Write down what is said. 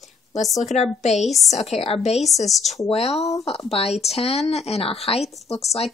Let's look at our base. Okay, our base is 12 by 10, and our height looks like